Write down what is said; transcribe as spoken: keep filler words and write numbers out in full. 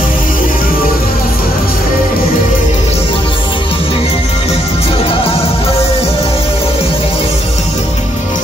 (no speech)